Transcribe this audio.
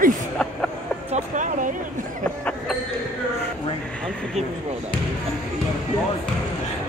Tough crowd out here. Unforgiving world out here.